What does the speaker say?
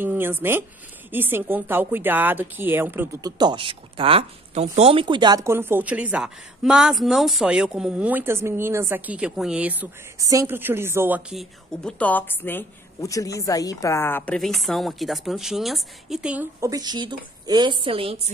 Né? E sem contar o cuidado que é um produto tóxico, tá? Então, tome cuidado quando for utilizar. Mas não só eu, como muitas meninas aqui que eu conheço, sempre utilizou aqui o Butox, né? Utiliza aí para prevenção aqui das plantinhas e tem obtido excelentes